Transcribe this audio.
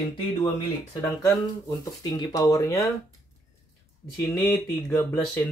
2 mili. Sedangkan untuk tinggi powernya di sini 13